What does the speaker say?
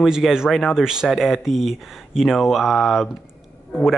Anyways, you guys, right now they're set at the, you know, whatever.